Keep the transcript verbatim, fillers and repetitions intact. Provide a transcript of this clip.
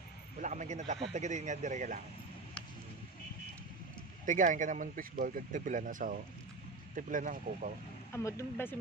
Wala ka man ginatakot, taga din nga dire ka lang. Tigaan ka naman fishball kag tagpila na sa tagpila na ang kukaw. Amo dun ba?